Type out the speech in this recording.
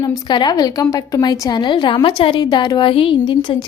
ನಮಸ್ಕಾರ, welcome back to my channel. Ramachari ಧಾರಾವಾಹಿ ಹಿಂದಿನ.